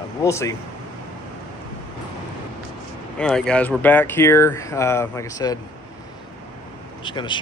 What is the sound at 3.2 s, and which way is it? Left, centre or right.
Speech, centre.